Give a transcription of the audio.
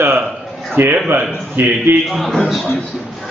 的铁粉、铁钉。